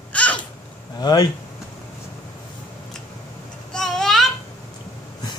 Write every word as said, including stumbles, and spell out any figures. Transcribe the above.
Ay!